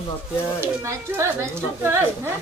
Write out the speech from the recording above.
Nó kia. Mà chưa.